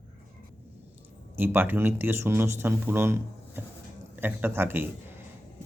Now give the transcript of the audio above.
এই পাটিগণিত থেকে শূন্যস্থান পূরণ একটা থাকেই।